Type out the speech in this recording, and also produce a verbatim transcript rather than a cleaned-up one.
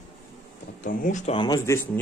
Потому что оно здесь не.